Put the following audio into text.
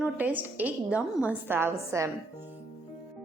Test એકદમ મસ્ત આવશે.